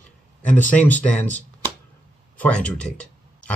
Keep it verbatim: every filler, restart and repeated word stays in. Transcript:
And the same stands for Andrew Tate.